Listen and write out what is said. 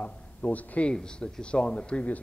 Those caves that you saw in the previous